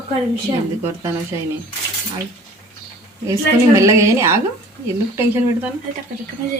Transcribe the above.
ఒక్క నిమిషం. ఎందుకు కొడతాను షైని? ఆగు. వేసుకుని మెల్లగా వేయని, ఆగు. ఎందుకు టెన్షన్ పెడతాను? అది టక్క టక్కన.